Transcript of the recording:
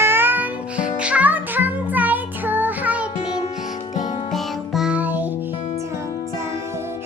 น เขาทำใจเธอให้เปลี่ยนแปลงไป จากใจ